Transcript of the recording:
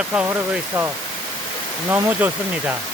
흐르고 있어 너무 좋습니다.